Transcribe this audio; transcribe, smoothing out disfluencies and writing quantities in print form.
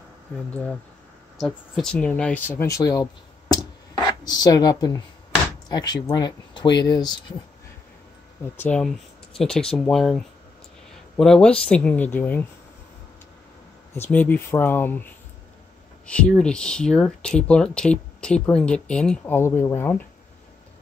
And that fits in there nice. Eventually I'll set it up and actually run it the way it is. But it's going to take some wiring. What I was thinking of doing is maybe from here to here, tapering it in all the way around.